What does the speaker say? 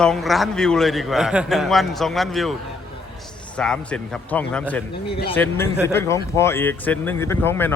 2 ล้านวิวเลยดีกว่า 1 วัน 2 ล้านวิว 3 เส้นครับ ทอง 3 เส้น เส้นหนึ่งสิเป็นของพ่อเอก เส้นหนึ่งสิเป็นของแม่